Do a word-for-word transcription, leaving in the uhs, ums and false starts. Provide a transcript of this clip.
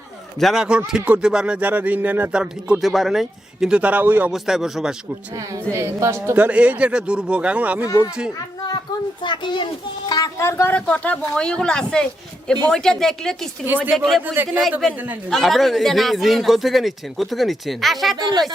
যারা এখন ঠিক করতে পারে না, যারা ঋণ নেয় না তারা ঠিক করতে পারে নাই, কিন্তু তারা ওই অবস্থায় বসবাস করছে। তাহলে এই যে একটা দুর্ভোগ, এখন আমি বলছি এখন কাকার ঘরে কটা বইগুলো আছে, এই বইটা দেখলে কিস্তির বই দেখলে বুঝতে নাইবেন। আপনারা ঋ- ঋণ কোথেকে নিচ্ছেন, কোথেকে নিচ্ছেন? আশা তো।